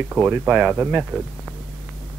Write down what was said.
Recorded by other methods.